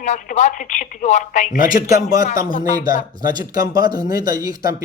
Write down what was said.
С 24-й. Значить, комбат там гнида. Значить, комбат гнида їх там.